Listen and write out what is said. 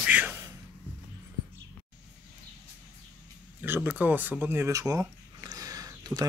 Żeby koło swobodnie wyszło, tutaj